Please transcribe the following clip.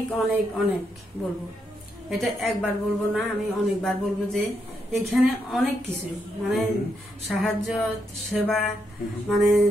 অনেক অনেক বলবো, এটা একবার বলবো না, আমি অনেকবার বলবো যে এখানে অনেক কিছু মানে সাহায্য, সেবা, মানে।